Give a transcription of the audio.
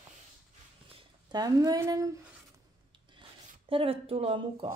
Tämmöinen. Tervetuloa mukaan.